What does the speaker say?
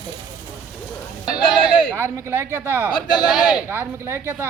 కార్మికుల ఐక్యత, కార్మికుల ఐక్యత.